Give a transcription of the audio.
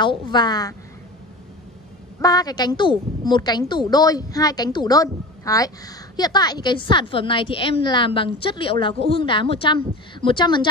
Và ba cái cánh tủ, một cánh tủ đôi, hai cánh tủ đơn. Đấy. Hiện tại thì cái sản phẩm này thì em làm bằng chất liệu là gỗ hương đá 100%.